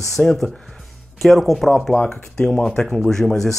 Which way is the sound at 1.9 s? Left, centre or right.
Centre.